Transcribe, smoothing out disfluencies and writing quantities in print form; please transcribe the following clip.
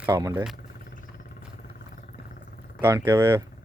ખાવા માંડે, કારણ કે હવે.